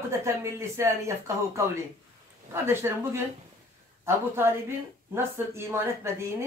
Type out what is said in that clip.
Ukdeten min lisani yefkahu kavli. Kardeşlerim, bugün Ebu Talib'in nasıl iman etmediğini